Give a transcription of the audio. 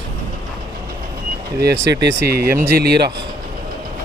ఇది SCTC MG లీరా.